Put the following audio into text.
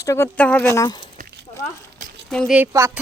করতে হবে না, কিন্তু এই পাথর।